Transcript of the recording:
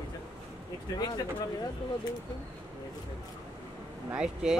Nice chain.